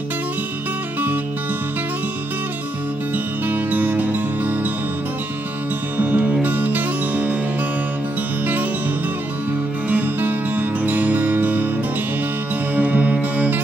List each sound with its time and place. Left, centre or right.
3.4 s music: right
5.9 s music: right
9.8 s music: right
12.7 s music: centre